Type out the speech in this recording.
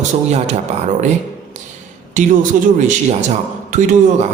ဆုံးရတတ်ပါတော့တယ်။ဒီလိုဆိုးကျိုးတွေရှိတာကြောင့်သွေးတိုးရောဂါ